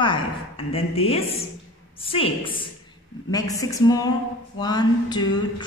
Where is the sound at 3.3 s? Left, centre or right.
Centre.